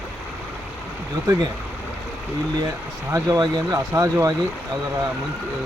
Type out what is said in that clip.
ಜೊತೆಗೆ ಇಲ್ಲಿ ಸಹಜವಾಗಿ ಅಂದರೆ ಅಸಹಜವಾಗಿ ಅದರ.